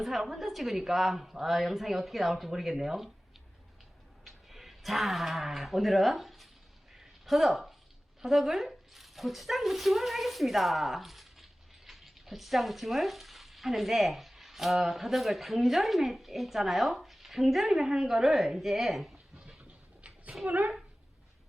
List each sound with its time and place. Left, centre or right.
0.0 s a woman's voice: centre
4.2 s speech: centre
6.9 s a sound: centre
8.2 s speech: centre
11.9 s frying: centre
19.4 s a sound: centre
20.0 s cat: right
20.5 s speech: right